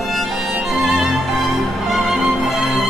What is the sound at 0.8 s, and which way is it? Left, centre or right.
Music, centre.